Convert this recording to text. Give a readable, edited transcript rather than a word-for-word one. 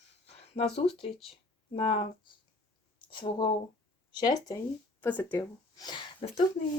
На зустріч, на свого щастя і позитиву. Наступний.